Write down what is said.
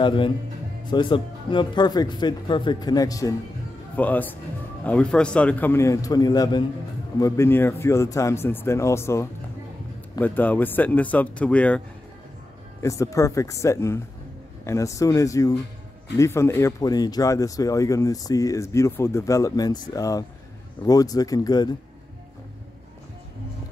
Gathering. So it's a perfect fit, perfect connection for us. We first started coming here in 2011, and we've been here a few other times since then also. But we're setting this up to where it's the perfect setting. And as soon as you leave from the airport and you drive this way, all you're going to see is beautiful developments, roads looking good.